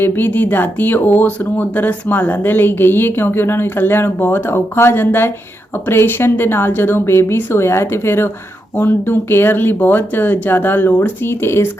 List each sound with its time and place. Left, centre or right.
0.0 s speech: left